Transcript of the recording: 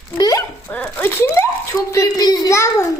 Büyük, içinde Çok büyük bir sürprizler var.